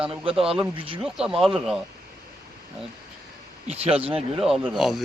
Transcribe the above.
Yani o kadar alım gücü yok ama alır ha. Yani ihtiyacına göre alır ha.